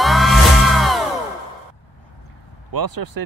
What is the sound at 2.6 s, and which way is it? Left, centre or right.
Speech, right.